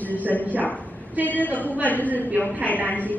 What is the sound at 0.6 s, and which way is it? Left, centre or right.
Speech, left.